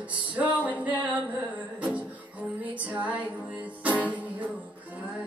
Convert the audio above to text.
So enamored, hold me tight within your clutch.